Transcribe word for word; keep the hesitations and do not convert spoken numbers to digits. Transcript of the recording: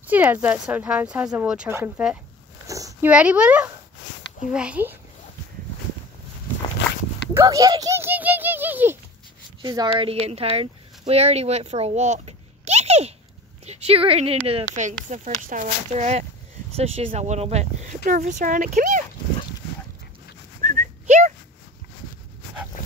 She does that sometimes, has a little choking fit. You ready, Willow? You ready? Go get it, get it, get it, get it, get it. She's already getting tired. We already went for a walk. Get it! She ran into the fence the first time I threw it, so she's a little bit nervous around it. Come here. Here.